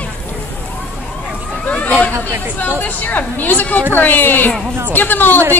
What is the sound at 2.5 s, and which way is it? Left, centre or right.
Speech, left.